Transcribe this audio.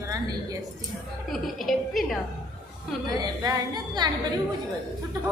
ନେଇକି ଆସିଛି। ଏବେ ନା। ଏବେ ଆଣିଲେ ତୁ ଜାଣିପାରିବୁ, ବୁଝିପାରିବୁ ଛୋଟ।